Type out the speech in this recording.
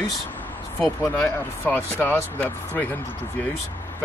It's 4.8 out of 5 stars with over 300 reviews.